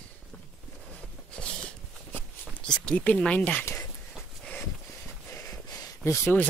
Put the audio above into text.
Just keep in mind that the shoes